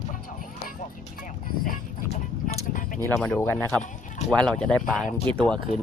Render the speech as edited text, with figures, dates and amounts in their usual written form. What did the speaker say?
นี่เรามาดูกันนะครับ ว่าเราจะได้ปลากันกี่ตัวคืน